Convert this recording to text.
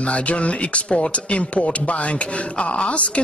Nigerian Export-Import Bank are asking.